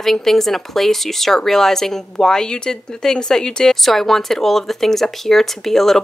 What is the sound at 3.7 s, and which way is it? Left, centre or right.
Speech, centre.